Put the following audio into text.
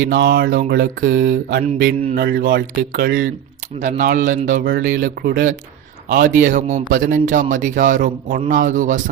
நாள் உங்களுக்கு அன்பின் நல்வாழ்த்துக்கள். இந்த நாளில் இந்த வேளையில் கூட ஆதியாகமம் 15ஆம் அதிகாரம் 1வது வசனம்.